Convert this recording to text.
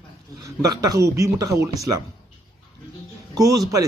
Ndax taxawu bii mu taxawul islam, cause.